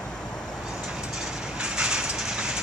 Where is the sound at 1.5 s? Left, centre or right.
Centre.